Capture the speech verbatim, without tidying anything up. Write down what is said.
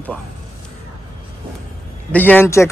Design check.